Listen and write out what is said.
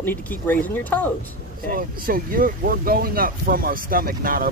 Need to keep raising your toes. Okay? So we're going up from our stomach, not our